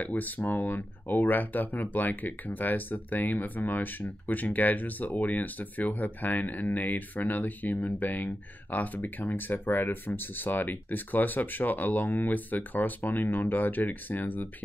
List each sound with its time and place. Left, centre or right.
0.0 s speech: left